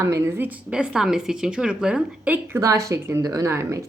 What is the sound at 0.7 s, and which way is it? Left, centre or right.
Speech, centre.